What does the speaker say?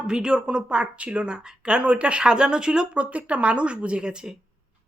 ভিডিওর কোনো পার্ট ছিল না, কারণ ওইটা সাজানো ছিল, প্রত্যেকটা মানুষ বুঝে গেছে।